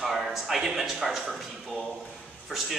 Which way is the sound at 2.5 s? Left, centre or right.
Centre.